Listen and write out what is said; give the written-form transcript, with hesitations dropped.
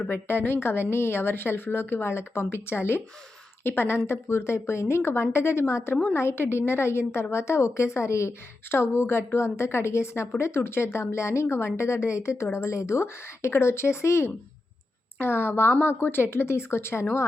పెట్టాను. ఇంకా అవన్నీ ఎవరి షెల్ఫ్లోకి వాళ్ళకి పంపించాలి. ఈ పనంతా పూర్తయిపోయింది. ఇంకా వంటగది మాత్రము నైట్ డిన్నర్ అయిన తర్వాత ఒకేసారి స్టవ్వు, గట్టు అంతా కడిగేసినప్పుడే తుడిచేద్దాంలే అని ఇంకా వంటగది అయితే తుడవలేదు. ఇక్కడ వచ్చేసి వామాకు చెట్లు తీసుకొచ్చాను.